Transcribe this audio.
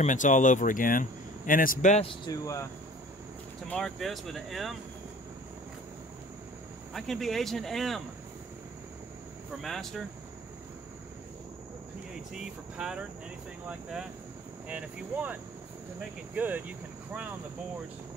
Measurements all over again, and it's best to mark this with an M. I can be Agent M for master, or PAT for pattern, anything like that. And if you want to make it good, you can crown the boards.